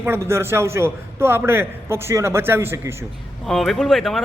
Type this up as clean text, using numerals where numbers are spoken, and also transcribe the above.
પણ દર્શાવશો તો આપણે પક્ષીઓને બચાવી શકીશું. વિપુલભાઈ, તમારા.